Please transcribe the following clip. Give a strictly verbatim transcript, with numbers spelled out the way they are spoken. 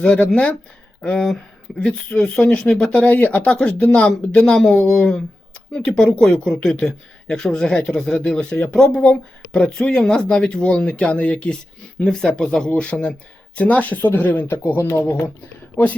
Зарядне е, від сонячної батареї, а також динам, динамо, е, ну, типу рукою крутити, якщо вже геть розрядилося. Я пробував, працює, в нас навіть волны тяне якісь, не все позаглушене. Ціна шістсот гривень такого нового. Ось.